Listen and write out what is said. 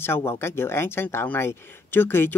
Sâu vào các dự án sáng tạo này trước khi.